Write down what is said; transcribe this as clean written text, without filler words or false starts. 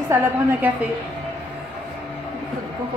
À la prendre un café.